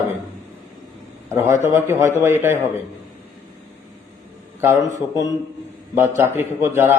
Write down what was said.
আর হয়তোবা কি হয়তোবা এটাই হবে, কারণ শকুন বা চাকরি খেকো যারা।